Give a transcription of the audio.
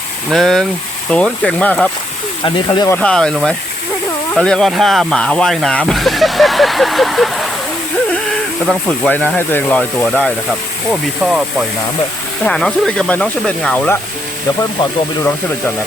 1 0เก่งมากครับ อันนี้เขาเรียกว่าท่าอะไรรู้ไหม ไม่รู้ เขาเรียกว่าท่าหมาว่ายน้ำ ก็ต้องฝึกไว้นะ ให้ตัวเองลอยตัวได้นะครับ โอ้ มีท่อปล่อยน้ำด้วยไปหาน้องเชเบตกันไปน้องเชเบตเหงาละ เดี๋ยวเพิ่มขอตัวไปดูน้องเชเบตก่อนนะ